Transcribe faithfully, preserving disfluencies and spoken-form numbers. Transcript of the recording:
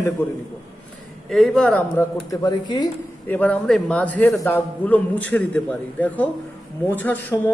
করে নিব। এইবার আমরা করতে পারি কি, এবার আমরা এই মাঝের দাগগুলো মুছে দিতে পারি। দেখো মোছার সময়।